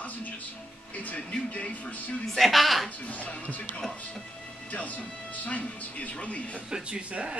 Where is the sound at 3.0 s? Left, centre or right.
Left.